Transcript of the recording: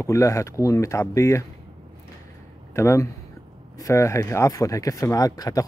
كلها هتكون متعبية، تمام. عفوا هيكفي معاك، هتاخد.